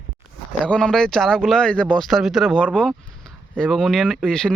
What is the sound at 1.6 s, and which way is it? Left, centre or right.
Speech, left.